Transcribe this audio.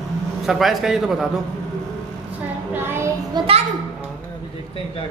Surprise क्या है ये तो बता दो। सरप्राइज बता दूं? हाँ ना, अभी देखते हैं क्या।